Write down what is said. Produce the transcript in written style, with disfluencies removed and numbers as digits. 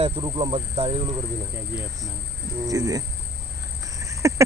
এতটুকু লম্বা দাঁড়িয়ে করবি না। কেজিএফ না।